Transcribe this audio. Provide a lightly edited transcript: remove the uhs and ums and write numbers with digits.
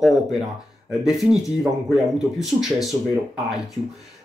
Opera definitiva con cui ha avuto più successo, ovvero Haikyuu.